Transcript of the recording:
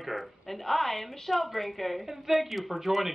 And I am Michelle Brinker. And thank you for joining.